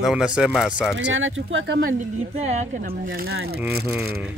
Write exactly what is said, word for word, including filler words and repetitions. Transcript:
Na unasema asante. Mwenye anachukua kama nilipea yake na mnyang'anya. Mhm.